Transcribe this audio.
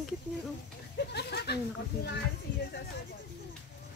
Ang cute niya, oh. Ay, nakapila.